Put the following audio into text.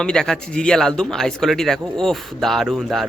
আমি দেখাচ্ছি জিরিয়া লালদুম, আইস কোয়ালিটি দেখো, ওফ দারুণ দারুণ।